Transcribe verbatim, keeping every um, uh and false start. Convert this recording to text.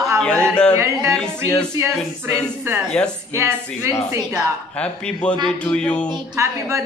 Our Elder elder precious precious princess princess S. S. Vinsika. Vinsika. Happy birthday to you. Happy birthday.